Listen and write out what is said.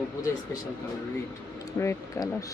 Puja special colour red. Red colour.